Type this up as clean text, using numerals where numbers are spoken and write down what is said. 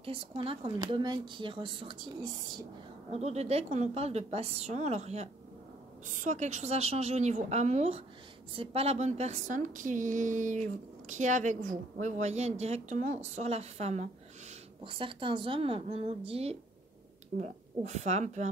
Qu'est-ce qu'on a comme domaine qui est ressorti ici? En dos de deck, on nous parle de passion. Alors, il y a soit quelque chose à changer au niveau amour, c'est pas la bonne personne qui est avec vous. Oui, vous voyez, directement sur la femme. Pour certains hommes, on nous dit, bon, aux femmes, peu